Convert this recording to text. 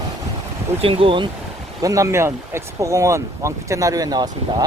울진군 근남면 엑스포공원 왕피천나루에 나왔습니다.